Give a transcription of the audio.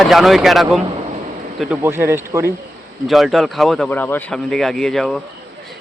জানোই কেরকম, তো একটু বসে রেস্ট করি, জল টল খাবো, তারপর আবার সামনের দিকে এগিয়ে যাবো।